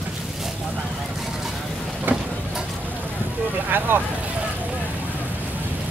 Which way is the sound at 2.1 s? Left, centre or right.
Right.